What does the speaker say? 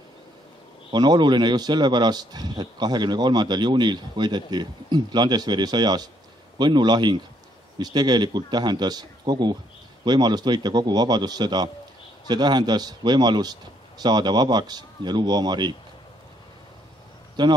On oluline just sellepärast, et 23. juunil võideti Landesveri sõjas Võnnu lahing, mis tegelikult tähendas kogu võimalust võita kogu Vabadussõda. See tähendas võimalust saada vabaks ja luua oma riik. Täna.